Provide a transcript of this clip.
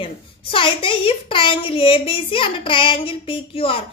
So అయితే if triangle ABC and triangle PQR.